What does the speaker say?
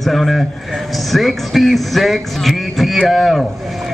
Arizona, 66 GTO.